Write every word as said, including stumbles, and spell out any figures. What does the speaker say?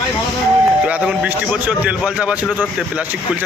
তো এতক্ষণ বৃষ্টি পড়ছিল, তেল পাল চাপা ছিল, তো প্লাস্টিক খুলছে।